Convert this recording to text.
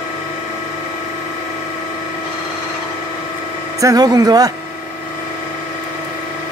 在做工作。